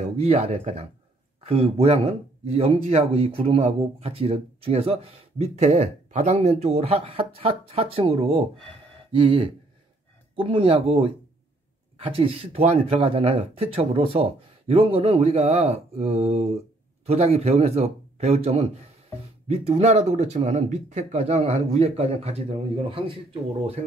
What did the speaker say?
위아래 가장. 그 모양은 이 영지하고 이 구름하고 같이 중에서 밑에 바닥면 쪽으로 하층으로 이 꽃무늬하고 같이 도안이 들어가잖아요. 태첩으로서. 이런 거는 우리가 도자기 배우면서 배울 점은 우리나라도 그렇지만은 밑에 가장 위에 가장 같이 들어가면 이거는 황실 쪽으로.